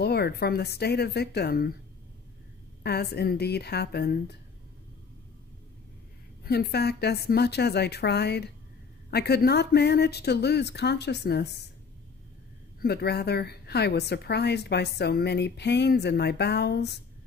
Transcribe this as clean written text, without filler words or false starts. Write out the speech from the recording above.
Lord from the state of victim, as indeed happened. In fact, as much as I tried, I could not manage to lose consciousness, but rather I was surprised by so many pains in my bowels.